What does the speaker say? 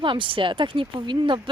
Się, tak nie powinno.